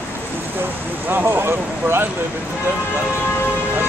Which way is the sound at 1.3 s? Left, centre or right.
Right.